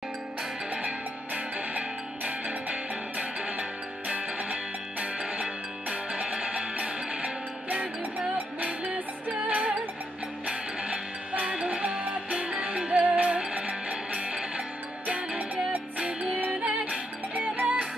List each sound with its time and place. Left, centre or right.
0.8 s music: right
5.2 s music: right
10.4 s music: right
12.0 s music: right
12.4 s music: right
13.0 s music: right
13.4 s music: right